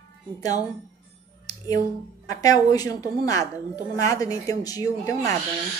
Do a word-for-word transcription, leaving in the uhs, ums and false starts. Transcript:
Então, eu até hoje não tomo nada, não tomo nada, nem tenho D I U, não tenho nada, né?